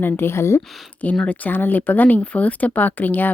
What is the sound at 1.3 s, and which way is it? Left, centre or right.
Speech, left.